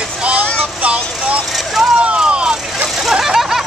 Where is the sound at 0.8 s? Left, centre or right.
Right.